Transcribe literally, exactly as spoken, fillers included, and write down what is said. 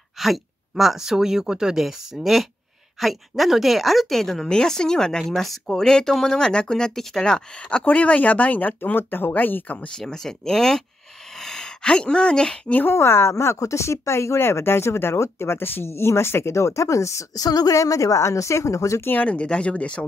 はい。まあ、そういうことですね。はい。なので、ある程度の目安にはなります。こう、冷凍物がなくなってきたら、あ、これはやばいなって思った方がいいかもしれませんね。はい。まあね、日本は、まあ今年いっぱいぐらいは大丈夫だろうって私言いましたけど、多分そのぐらいまでは、あの、政府の補助金あるんで大丈夫です。